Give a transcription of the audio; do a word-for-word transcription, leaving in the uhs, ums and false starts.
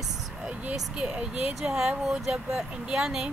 ये इसके ये जो है वो जब इंडिया ने।